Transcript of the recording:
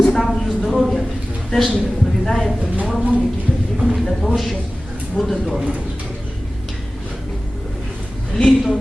Стану здоров'я теж не відповідає тим нормам, які потрібні для того, щоб бути донором. Літо.